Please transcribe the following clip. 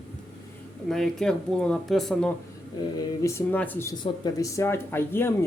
На яких було написано 18650, а ємність.